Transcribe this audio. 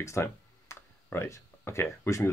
Weeks' time. Right, okay, wish me.